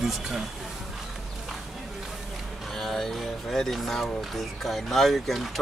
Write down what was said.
This car. Yeah, you have had enough of this car. Now you can talk.